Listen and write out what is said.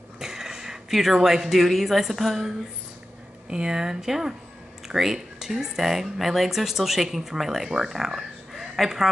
Future wife duties, I suppose. And yeah, great Tuesday. My legs are still shaking from my leg workout. I promise.